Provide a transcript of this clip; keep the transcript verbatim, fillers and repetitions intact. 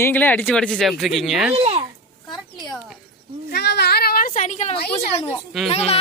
நீங்களே அடிச்சு படிச்சு சாப்பிட்ருக்கீங்க. நாங்க வாரம் வாரம் சனிக்கிழமை பூஜை பண்ணுவோம். நாங்க.